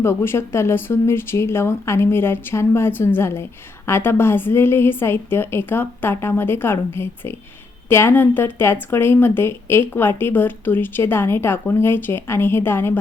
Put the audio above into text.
बघू शकता लसूण, मिरची, लवंग आणि मिरा छान भाजून झालंय. आता भाजलेले हे साहित्य एका ताटामध्ये काढून घ्यायचे. त्यानंतर त्याच कढईमध्ये एक वाटीभर तुरीचे दाणे टाकून घ्यायचे आणि हे दाणे.